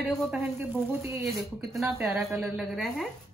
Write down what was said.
साड़ियों को पहन के बहुत ही, ये देखो कितना प्यारा कलर लग रहा है।